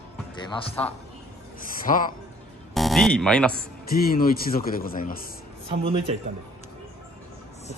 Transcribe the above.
出ました。さあ D マイナス。 D の一族でございます。 3分の1はいったんで。